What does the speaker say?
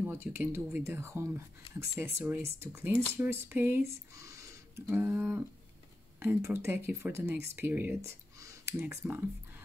What you can do with the home accessories to cleanse your space and protect you for the next period, next month.